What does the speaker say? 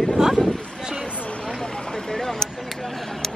Huh? She's.